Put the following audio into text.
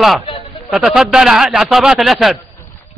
الله تتصدى لعصابات الأسد.